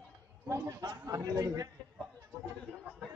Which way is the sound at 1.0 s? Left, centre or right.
Right.